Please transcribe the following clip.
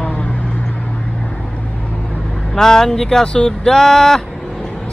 Dan jika sudah.